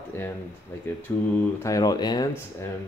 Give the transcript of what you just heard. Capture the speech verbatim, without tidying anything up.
and like a two tie rod ends, and.